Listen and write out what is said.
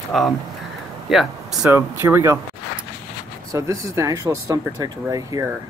Yeah, so here we go. So this is the actual stump protector right here.